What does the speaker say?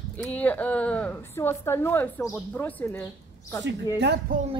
И все остальное, все вот бросили как есть. Всегда полный.